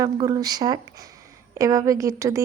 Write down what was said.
সবগুলো শাক এভাবে গিট্টু দিয়ে।